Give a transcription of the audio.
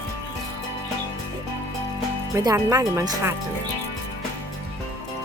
ไม่ดันมากเดี๋ยวมันขาดเลย